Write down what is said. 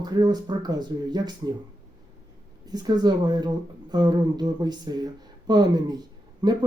Покрилась проказою, як снігом. І сказав Аарон до Мойсея: "Пане мій, не